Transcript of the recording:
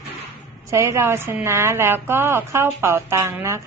ใช้เราชนะแล้วก็เข้าเป๋าตังนะ